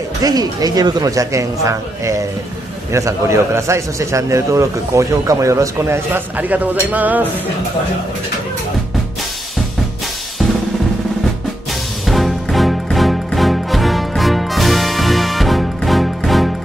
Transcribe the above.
ぜひ池袋の邪剣さん、皆さんご利用ください。そしてチャンネル登録、高評価もよろしくお願いします。ありがとうございます。